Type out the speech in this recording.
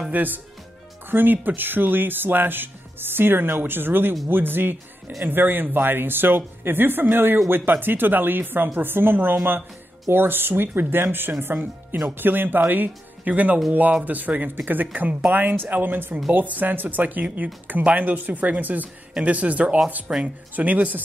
This creamy patchouli slash cedar note, which is really woodsy and very inviting. So if you're familiar with Patito Dali from Profumum Roma or Sweet Redemption from, you know, Kilian Paris, you're gonna love this fragrance because it combines elements from both scents. It's like you combine those two fragrances and this is their offspring. So needless to